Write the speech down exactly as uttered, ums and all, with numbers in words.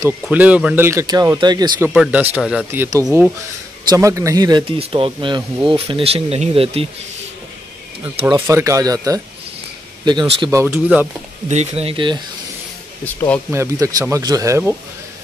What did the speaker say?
तो खुले हुए बंडल का क्या होता है कि इसके ऊपर डस्ट आ जाती है, तो वो चमक नहीं रहती स्टॉक में, वो फिनिशिंग नहीं रहती, थोड़ा फ़र्क आ जाता है। लेकिन उसके बावजूद आप देख रहे हैं कि स्टॉक में अभी तक चमक जो है वो।